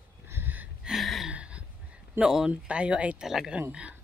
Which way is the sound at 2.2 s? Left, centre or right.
Centre.